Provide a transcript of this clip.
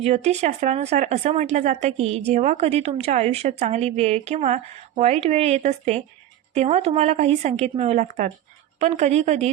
ज्योतिषशास्त्रानुसार असं म्हटलं जातं की जेव्हा कधी तुमच्या आयुष्यात चांगली वेळ किंवा वाईट वेळ येत असते तेव्हा तुम्हाला काही संकेत मिळू लागतात. पण कधीकधी.